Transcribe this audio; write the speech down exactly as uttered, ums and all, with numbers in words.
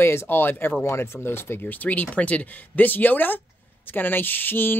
Is all I've ever wanted from those figures. three D printed this Yoda. It's got a nice sheen.